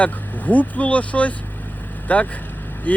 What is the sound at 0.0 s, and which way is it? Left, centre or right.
Speech, left.